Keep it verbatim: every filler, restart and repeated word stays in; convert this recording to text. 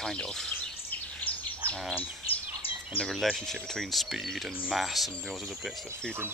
Kind of. Um, and the relationship between speed and mass and those other bits that feed into.